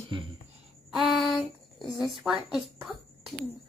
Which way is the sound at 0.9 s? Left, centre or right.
Centre.